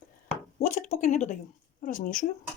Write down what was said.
Оцет поки не додаю. Розмішую.